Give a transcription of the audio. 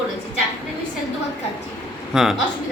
করেছি, চার করে আমি সেদ্ধ ভাত খাচ্ছি। হ্যাঁ। অসুবিধা।